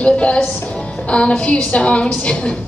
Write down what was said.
With us on a few songs.